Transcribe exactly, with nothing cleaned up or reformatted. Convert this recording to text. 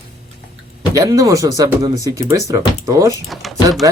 Я не думав, що все буде настільки швидко. Тож, це двері.